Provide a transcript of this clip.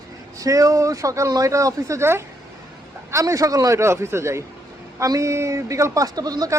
সেও সকাল 9টায় অফিসে যায়, আমি সকাল 9টায় অফিসে যাই। আমি বিকাল 5টা পর্যন্ত কাজ।